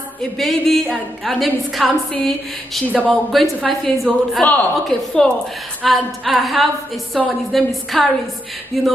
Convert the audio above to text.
A baby, and her name is Kamsi. She's about going to 5 years old. Four. Okay, 4. And I have a son. His name is Karis. You know.